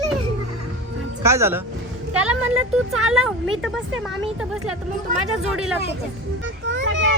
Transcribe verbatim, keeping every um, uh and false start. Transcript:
काय झालं? त्याला म्हणलं तू चालव, मी इथं बसते, मामी इथं बसल्या, तर मग तू माझ्या जोडीला तू.